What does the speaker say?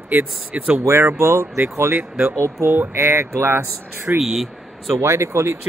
It's a wearable. They call it the Oppo AirGlass 3. So why they call it